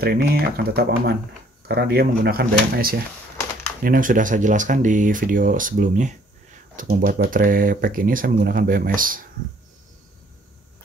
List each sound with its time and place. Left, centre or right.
0.0 s speech: right